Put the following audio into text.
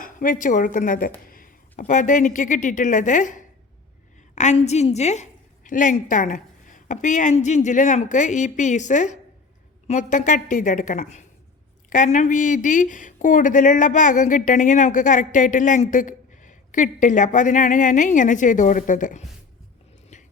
വെച്ച് കൊടുക്കുന്നത്. അപ്പോൾ അതെനിക്ക് കിട്ടിയിട്ടുള്ളത് 5 ഇഞ്ച് ലെങ്ത്താണ്. അപ്പോൾ ഈ 5 ഇഞ്ചിൽ നമുക്ക് ഈ പീസ് മൊത്തം കട്ട് ചെയ്തെടുക്കണം. കാരണം വീതി കൂടുതലുള്ള ഭാഗം കിട്ടണമെങ്കിൽ നമുക്ക് കറക്റ്റായിട്ട് ലെങ്ത്ത് കിട്ടില്ല. അപ്പോൾ അതിനാണ് ഞാൻ ഇങ്ങനെ ചെയ്ത് കൊടുത്തത്.